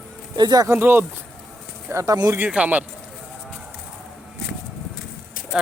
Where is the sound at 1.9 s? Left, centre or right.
Right.